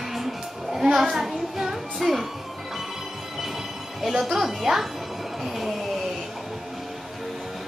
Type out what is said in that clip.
No sé. Sí. El otro día.